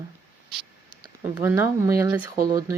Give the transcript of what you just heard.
Вона вмилась холодною.